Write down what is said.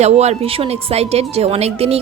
ও আর ভীষণ এক্সাইটেড যে অনেক দিনই।